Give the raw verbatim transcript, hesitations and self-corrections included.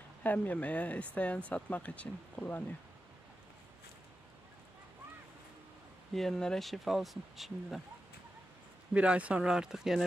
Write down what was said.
Hem yemeğe, isteyen satmak için kullanıyor. Yiyenlere şifa olsun şimdiden. Bir ay sonra artık yine.